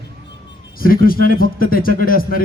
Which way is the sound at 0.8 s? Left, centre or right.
Left.